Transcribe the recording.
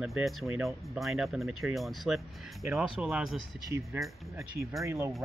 The bits and we don't bind up in the material and slip. It also allows us to achieve very low.